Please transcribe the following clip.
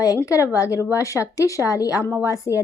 ಭಯಂಕರವಾಗಿರುವ ಶಕ್ತಿಶಾಲಿ ಅಮಾವಾಸ್ಯೆಯ.